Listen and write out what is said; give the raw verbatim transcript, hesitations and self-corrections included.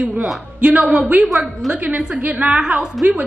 You want. You know, when we were looking into getting our house, we were